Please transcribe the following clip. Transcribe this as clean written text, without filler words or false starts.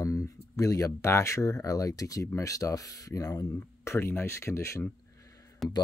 really a basher. I like to keep my stuff, you know, in pretty nice condition.